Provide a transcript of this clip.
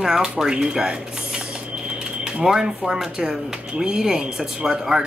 Now for you guys. More informative readings. That's what our